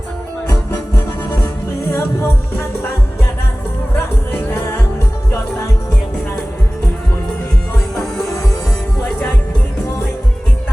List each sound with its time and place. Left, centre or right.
1.9 s music: left
3.9 s music: left